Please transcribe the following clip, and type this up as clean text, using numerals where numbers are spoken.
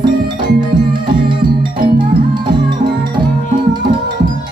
(no speech)